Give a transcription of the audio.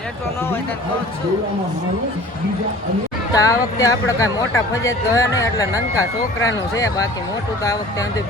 તો આ વખતે આપણે કાંઈ મોટા ફજેત તો હે નહીં, એટલે નનકા છોકરાનું છે. બાકી મોટું તો આ વખતે.